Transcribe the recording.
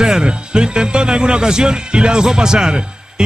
Lo intentó en alguna ocasión y la dejó pasar.